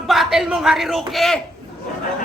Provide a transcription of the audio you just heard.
Battle mong Harry Roque!